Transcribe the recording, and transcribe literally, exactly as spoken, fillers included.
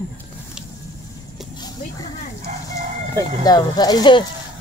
Wait naman. Daw.